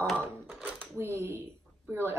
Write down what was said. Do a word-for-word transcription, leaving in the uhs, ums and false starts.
Um, we, we were like,